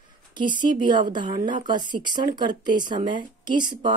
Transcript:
किसी भी अवधारणा का शिक्षण करते समय किस बात।